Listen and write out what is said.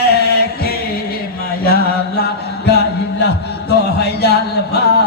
কি মায়া লাগাইলা দয়াল।